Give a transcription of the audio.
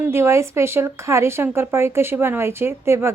Diwali special खारी शंकरपाळी कशी बनवायची ते बघा.